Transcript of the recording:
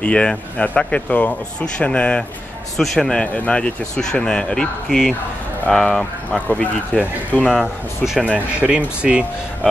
Je takéto sušené, nájdete sušené rybky, a ako vidíte tu na sušené shrimpsy.